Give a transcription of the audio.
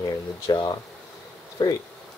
Here in the jaw. It's very